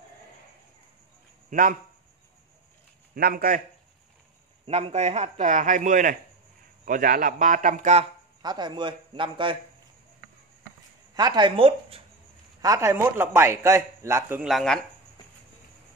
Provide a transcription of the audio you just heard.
5 cây. 5 cây H20 này có giá là 300k. H20 5 cây. H21 là 7 cây, lá cứng lá ngắn.